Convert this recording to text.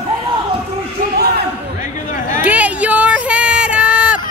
Get your head up!